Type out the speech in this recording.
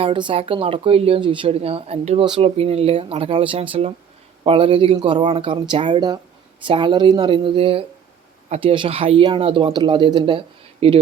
ചാവിയുടെ sac നടക്കോ ഇല്ലയോ എന്ന് ചോദിച്ചു കഴിഞ്ഞാൽ എന്റെ പേഴ്സണൽ ഒപ്പീനിയനിൽ നടക്കാനുള്ള ചാൻസ് എല്ലാം വളരെയധികം കുറവാണ്. കാരണം ചാവിയുടെ സാലറി എന്ന് പറയുന്നത് അത്യാവശ്യം ഹൈ ആണ്. അതുമാത്രമല്ല അദ്ദേഹത്തിന്റെ ഈ ഒരു